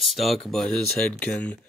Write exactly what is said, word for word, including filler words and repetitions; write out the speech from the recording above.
stuck, but his head can.